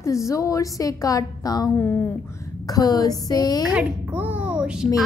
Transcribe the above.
जोर से काटता हूँ। ख से खरगोश।